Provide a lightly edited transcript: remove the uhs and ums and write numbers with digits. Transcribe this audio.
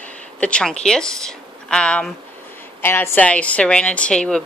The chunkiest. And I'd say Serenity would